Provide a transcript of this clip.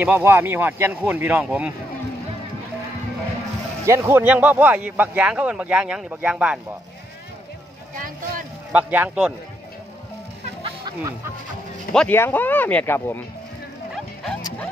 บ่พอมีฮอดแก่นคูนพี่น้องผม แก่นคูนยังบ่พออีก บักยาง เขาเอิ้นบักยางหยังนี่ บักยางบ้านบ่ ยางต้น บักยางต้น บ่เถียงพอเม็ดครับผม